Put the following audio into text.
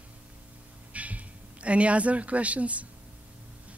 Any other questions?